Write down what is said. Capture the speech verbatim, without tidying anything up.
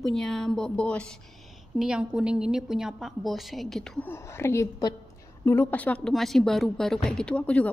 Punya Mbok Bos, ini yang kuning ini punya Pak Bos, kayak gitu. Ribet. Dulu pas waktu masih baru-baru kayak gitu aku juga.